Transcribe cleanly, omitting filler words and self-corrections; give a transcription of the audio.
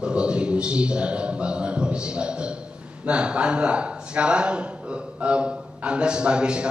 Berkontribusi terhadap pembangunan Provinsi Banten. Nah, Pak Andra, sekarang Anda sebagai